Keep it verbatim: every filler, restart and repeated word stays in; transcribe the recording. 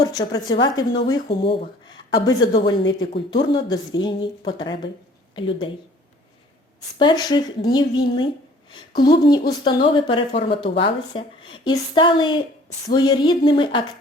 Творчо працювати в нових умовах, аби задовольнити культурно-дозвільні потреби людей. З перших днів війни клубні установи переформатувалися і стали своєрідними.